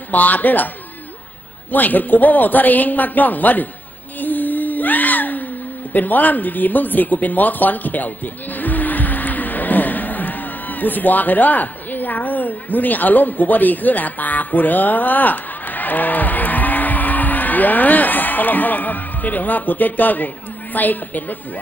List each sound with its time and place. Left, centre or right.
0.1 s speech: left
1.7 s speech: left
4.2 s a sound: left
5.9 s speech: left
8.5 s music: left
20.7 s speech: left